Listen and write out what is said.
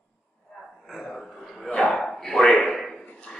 Ja, v redu.